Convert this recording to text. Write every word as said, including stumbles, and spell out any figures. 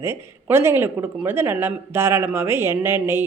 குழந்தைங்களுக்கு கொடுக்கும்பொழுது நல்லா தாராளமாகவே எண்ணெய், நெய்.